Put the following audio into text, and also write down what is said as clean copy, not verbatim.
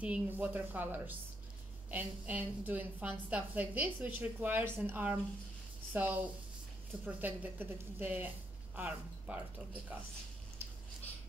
Watercolors and doing fun stuff like this, which requires an arm, so to protect the arm part of the cast.